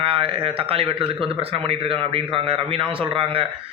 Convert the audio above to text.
தக்காளி வெட்டுறதுக்கு வந்து பிரச்சனை பண்ணிட்டு இருக்காங்க அப்படின்றாங்க. ரவீனாவும் சொல்கிறாங்க.